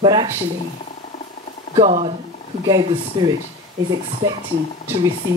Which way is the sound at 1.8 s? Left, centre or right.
Right.